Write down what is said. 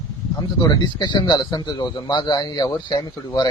आमचं थोडं डिस्कशन झालं संतोष भाऊचं माझं, आणि या वर्षी आम्ही थोडी व्हरायटी.